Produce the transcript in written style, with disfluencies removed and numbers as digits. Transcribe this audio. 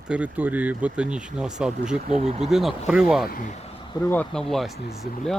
Території ботанічного саду житловий будинок приватний, приватна власність земля.